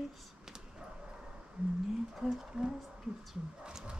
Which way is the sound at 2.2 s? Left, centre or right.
Centre.